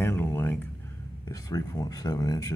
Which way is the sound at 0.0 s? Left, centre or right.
Centre.